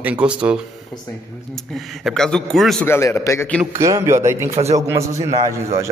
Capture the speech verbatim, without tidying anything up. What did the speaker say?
Encostou. Encostei. É por causa do curso, galera. Pega aqui no câmbio, ó. Daí tem que fazer algumas usinagens, ó.